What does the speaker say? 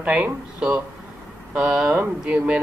Time. So